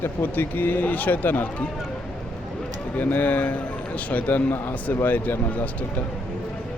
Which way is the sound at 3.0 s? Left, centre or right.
Left.